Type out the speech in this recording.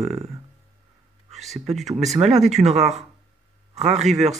Je sais pas du tout. Mais ça m'a l'air d'être une rare. Rare reverse.